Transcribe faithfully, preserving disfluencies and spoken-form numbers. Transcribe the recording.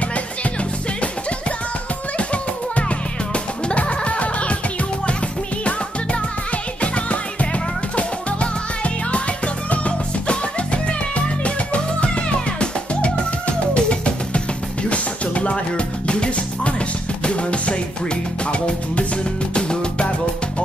As innocent as a little lamb. If you ask me, I'll deny that I've ever told a lie. I'm the most honest man in the land. Whoa! You're such a liar, you're dishonest, you're unsavory. I won't listen to your babble.